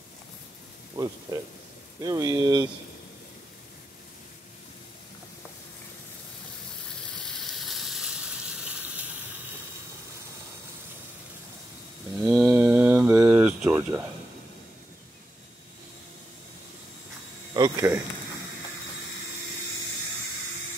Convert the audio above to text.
Where's Tex? There he is. And there's Georgia. Okay.